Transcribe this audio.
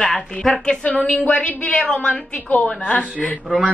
Perché sono un'inguaribile romanticona. Sì, sì,